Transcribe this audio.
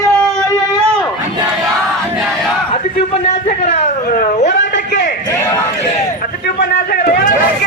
ಅಯ್ಯಯ್ಯೋ! ಅತಿಥಿ ಉಪನ್ಯಾಸಕರ ಹೋರಾಟಕ್ಕೆ, ಅತಿಥಿ ಉಪನ್ಯಾಸಕರ ಹೋರಾಟಕ್ಕೆ.